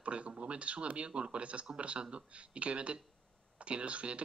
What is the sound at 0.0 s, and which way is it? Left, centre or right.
Speech, right.